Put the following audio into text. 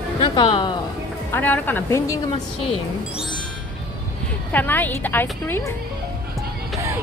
なんかあれあるかな、 vending machine。 Can I eat ice cream?